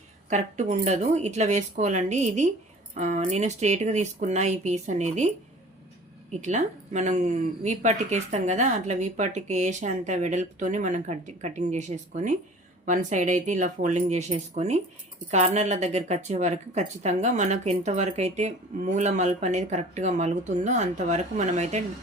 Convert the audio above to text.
కరెక్ట్గా ఉండదు. ఇట్లా వేసుకోవాలండి. ఇది నేను స్ట్రేట్గా తీసుకున్న ఈ పీస్ అనేది ఇట్లా మనం వీపాటికి వేస్తాం కదా, అట్లా వీపాటికి వేసేంత వెడల్పుతోనే మనం కటింగ్ చేసేసుకొని వన్ సైడ్ అయితే ఇలా ఫోల్డింగ్ చేసేసుకొని ఈ కార్నర్ల దగ్గరకు వచ్చే వరకు ఖచ్చితంగా మనకు ఎంతవరకు అయితే మూల మలుపు అనేది కరెక్ట్గా మలుగుతుందో అంతవరకు మనమైతే.